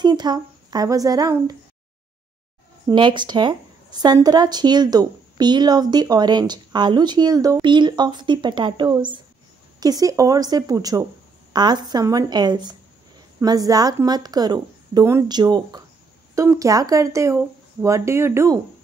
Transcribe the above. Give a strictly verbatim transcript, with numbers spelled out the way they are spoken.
ही था। I was around. Next है, संतरा छील दो। Peel off the orange. आलू छील दो। Peel off the potatoes. किसी और से पूछो। Ask someone else. मजाक मत करो। Don't joke. तुम क्या करते हो? What do you do?